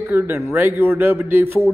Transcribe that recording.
Than regular WD-40.